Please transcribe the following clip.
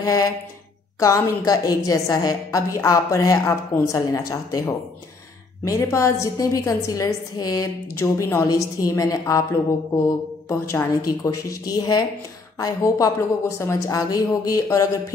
है, काम इनका एक जैसा है। अभी आप पर है आप कौन सा लेना चाहते हो। मेरे पास जितने भी कंसीलर्स थे, जो भी नॉलेज थी, मैंने आप लोगों को पहुंचाने की कोशिश की है। I hope आप लोगों को समझ आ गई होगी। और अगर फिर